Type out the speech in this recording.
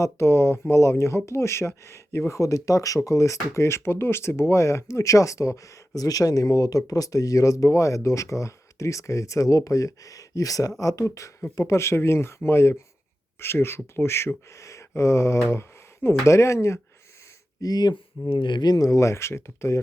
Надто мала в нього площа, і виходить так, що коли стукаєш по дошці, буває, ну, часто звичайний молоток просто її розбиває, дошка тріскає, це лопає і все. А тут, по-перше, він має ширшу площу ну, вдаряння, і він легший. Тобто,